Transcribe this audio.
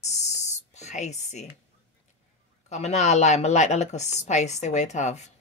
Spicy. Come on, I lie, I like that little spice the way it have.